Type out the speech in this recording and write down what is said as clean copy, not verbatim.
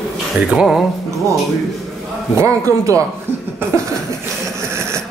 Il est grand, hein? Grand, oui. Grand comme toi.